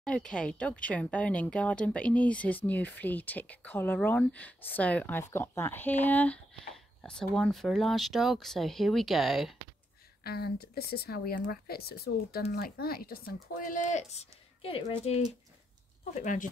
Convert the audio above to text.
Okay, dog chew and bone in garden, but he needs his new flea tick collar on. So I've got that here. That's a one for a large dog. So here we go. And this is how we unwrap it. So it's all done like that. You just uncoil it, get it ready, pop it round your